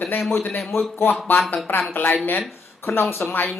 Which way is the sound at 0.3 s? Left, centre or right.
Left.